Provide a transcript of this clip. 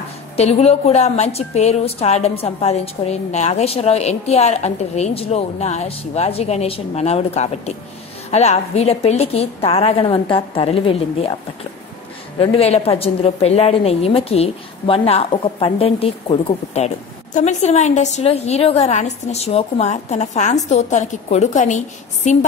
తెలుగులో కూడా మంచి పేరు, స్టార్డమ్ సంపాదించుకుని నాగేశ్వరరావు, ఎన్టీఆర్ అంటే రేంజ్లో ఉన్న శివాజీ గణేశన్ మనవడు కాబట్టి అలా వీళ్ళ పెళ్లికి తారాగణం అంతా తరలి వెళ్ళింది అప్పట్లో. 2018లో పెళ్లాడిన ఈమెకి మొన్న ఒక పండంటి కొడుకు పుట్టాడు. తమిళ సినిమా ఇండస్ట్రీలో హీరోగా రాణిస్తున్న శివకుమార్ తన ఫ్యాన్స్తో తనకి కొడుకు అని సింబా.